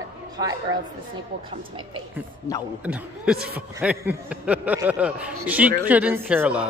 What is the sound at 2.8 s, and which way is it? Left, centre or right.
Speech, centre.